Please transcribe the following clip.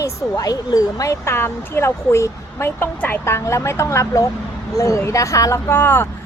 สวยหรือไม่ตามที่เราคุยไม่ต้องจ่ายตังค์และไม่ต้องรับรถเลยนะคะ แล้วก็